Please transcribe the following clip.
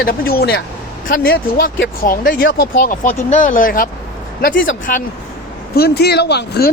W เนี่ย คันนี้ถือว่าเก็บของได้เยอะพอๆกับ Fortuner เลยครับ และที่สำคัญ พื้นที่ระหว่างพื้น